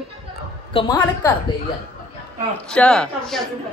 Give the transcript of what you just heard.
कमाल कर दे यार। अच्छा।